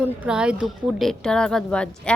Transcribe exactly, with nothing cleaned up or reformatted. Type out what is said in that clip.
প্রায় দুপুর দেড়টা নাগাদ বাজ।